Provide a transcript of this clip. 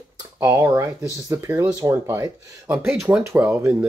All right, this is the Peerless Hornpipe. On page 112 in